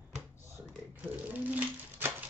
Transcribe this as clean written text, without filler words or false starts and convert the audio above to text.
Sergei Kalinin.